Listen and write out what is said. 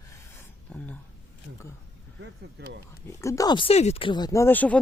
Воно. Тепер це відкривати? Да, все відкривати. Треба, щоб воно.